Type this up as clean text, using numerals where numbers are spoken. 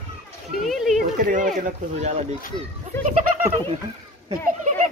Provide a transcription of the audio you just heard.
Okay देखा कितना खुश हो जाला देख के।